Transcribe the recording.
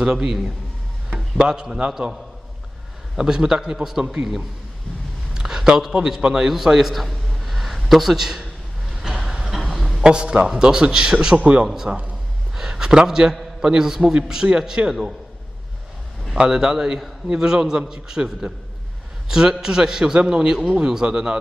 Zrobili. Baczmy na to, abyśmy tak nie postąpili. Ta odpowiedź Pana Jezusa jest dosyć ostra, dosyć szokująca. Wprawdzie Pan Jezus mówi: przyjacielu, ale dalej nie wyrządzam ci krzywdy. Czyżeś się ze mną nie umówił za denariusz?